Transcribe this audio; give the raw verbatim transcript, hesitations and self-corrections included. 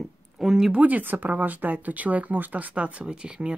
он не будет сопровождать, то человек может остаться в этих мирах.